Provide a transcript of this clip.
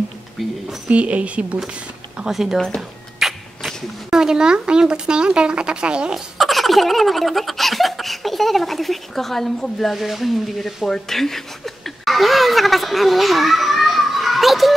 PA. PA si Boots. Ako si Dora. Oh, di ba? Ay, yung boots na yan, pero nakatap sa ears. May isa na namang adobo. May isa na namang adobo. Kakala mo ko vlogger ako, hindi reporter. Yan, nakapasok namin yan. Ay, ito.